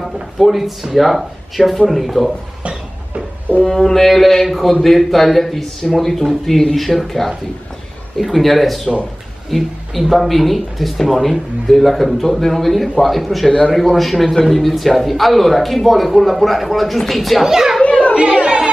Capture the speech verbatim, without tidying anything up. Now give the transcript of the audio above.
Polizia ci ha fornito un elenco dettagliatissimo di tutti i ricercati e quindi adesso i, i bambini testimoni dell'accaduto devono venire qua e procedere al riconoscimento degli indiziati. Allora, chi vuole collaborare con la giustizia? Io!